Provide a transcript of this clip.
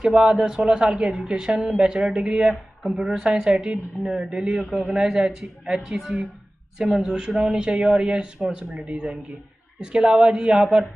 इसके बाद 16 साल की education, bachelor degree है, computer science IT duly recognized HEC से मंजूर शुदा होनी चाहिए और ये रिस्पॉन्सिबिलिटीज़ है इनकी। इसके अलावा जी यहाँ पर।